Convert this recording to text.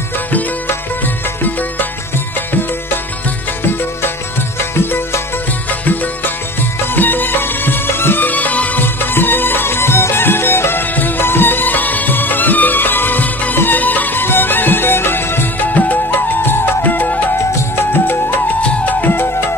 (no speech)